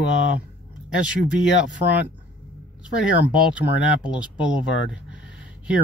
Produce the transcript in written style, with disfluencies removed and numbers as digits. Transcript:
SUV out front. It's right here on Baltimore Annapolis Boulevard here.